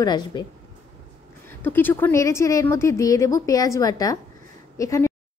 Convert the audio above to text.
আসবে। তো কিছুক্ষণ নেড়ে চেড়ে এর মধ্যে দিয়ে দেবো পেঁয়াজ বাটা। এখানে।